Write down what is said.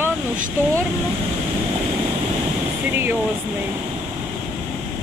Ну, шторм серьезный.